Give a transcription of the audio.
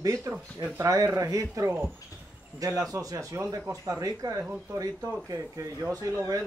Vitro, él trae el registro de la Asociación de Costa Rica, es un torito que yo si lo vendo.